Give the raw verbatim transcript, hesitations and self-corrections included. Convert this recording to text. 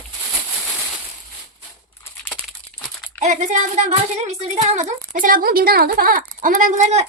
Evet, mesela buradan bazı şeyleri mister D'den almadım. Mesela bunu BİM'den aldım falan. Ama ben bunları da